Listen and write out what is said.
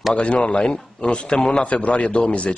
Magazinul online. Suntem în luna februarie 2010.